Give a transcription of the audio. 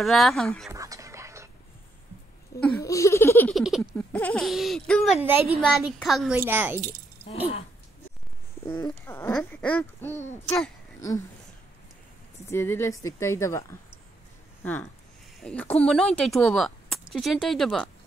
ꯍꯪ꯫ ꯇꯨꯝꯕꯗꯨꯗ ꯑꯩꯗꯤ ꯃꯥꯗꯤ ꯈꯪꯉꯣꯏꯅ ꯑꯩꯗꯤ꯫ ꯆꯤꯆꯦꯗꯤ ꯂꯤꯞꯁꯇꯤꯛ ꯇꯩꯗꯕ꯫ ꯍꯥ? ꯈꯨꯝꯕ ꯅꯣꯏ ꯇꯩꯊꯣꯛꯑꯕ? ꯆꯤꯆꯦꯅ ꯇꯩꯗꯕ꯫